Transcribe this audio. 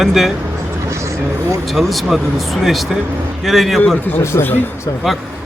Ben de o çalışmadığınız süreçte gereğini yaparım. Bak.